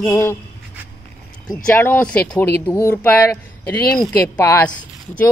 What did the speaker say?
हूँ जड़ों से थोड़ी दूर पर रिम के पास जो।